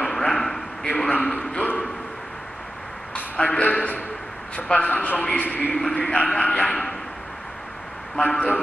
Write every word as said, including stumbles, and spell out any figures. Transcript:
Orang, dia orang jujur. Ada sepasang suami isteri mempunyai anak yang mata.